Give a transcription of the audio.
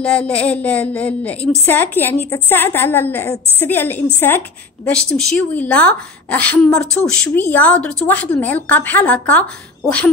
الإمساك، يعني تتساعد على تسريع الإمساك باش تمشيو. الا حمرتوه شوية ودرتو واحد المعلقة بحال هكا.